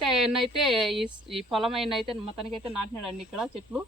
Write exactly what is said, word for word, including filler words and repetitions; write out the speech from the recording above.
అయితే ఈ ఈ పొలం అయితే మొత్తానికైతే నాటినాడండి ఇక్కడ చెట్లు.